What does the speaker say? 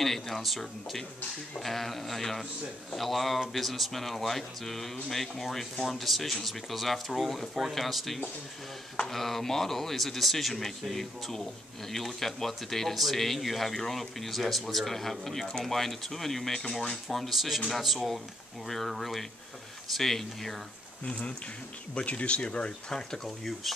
The uncertainty and allow businessmen alike to make more informed decisions, because after all, a forecasting model is a decision-making tool. You look at what the data is saying, you have your own opinions as to what's going to happen, you combine the two and you make a more informed decision. That's all we're really saying here. Mm-hmm. But you do see a very practical use.